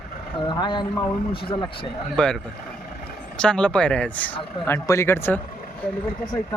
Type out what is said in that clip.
हाय आणि मावळ मुळशीचा लक्ष आहे. बर बर चांगला पायरा आहे आज. आणि पलीकडचं? पलीकडचा सैतान.